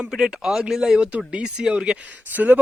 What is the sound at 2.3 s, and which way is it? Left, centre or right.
Speech, right.